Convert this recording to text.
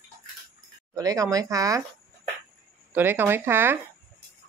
ตัวเล็กเอาไหมคะ ตัวเล็กเอาไหมคะ